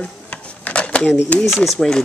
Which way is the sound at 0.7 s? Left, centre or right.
Left.